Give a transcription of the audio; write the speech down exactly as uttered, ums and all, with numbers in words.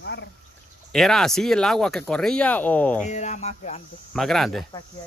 ¿Era así el agua que corría o...? Era más grande. ¿Más grande?